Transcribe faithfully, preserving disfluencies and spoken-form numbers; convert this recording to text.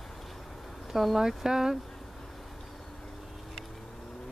Don't like that.